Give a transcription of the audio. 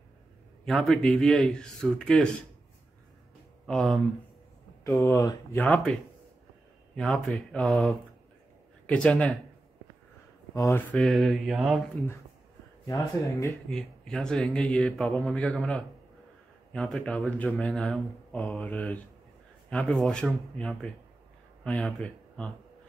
यहाँ पे टीवी है, सूटकेस। तो यहाँ पे किचन है। और फिर यहाँ से रहेंगे, ये यहाँ से रहेंगे, ये पापा मम्मी का कमरा। यहाँ पे टावल जो मैं आया हूँ, और यहाँ पे वॉशरूम, यहाँ पे, हाँ यहाँ पे, हाँ।